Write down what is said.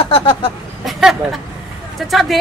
चचा।